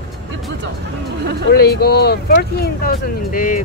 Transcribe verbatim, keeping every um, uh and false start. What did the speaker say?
예쁘죠? 원래 이거 fourteen thousand인데.